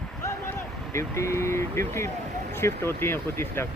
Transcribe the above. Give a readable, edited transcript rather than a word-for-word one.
Duty shift होती है खुद ही सिलेक्ट।